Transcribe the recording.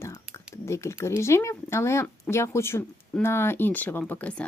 Так, тут декілька режимів, але я хочу на інше вам показати.